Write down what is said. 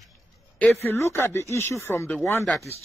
If you look at the issue from the one that is